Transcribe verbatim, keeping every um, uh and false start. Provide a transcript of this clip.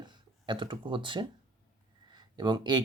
এতটুকু হচ্ছে এবং এই।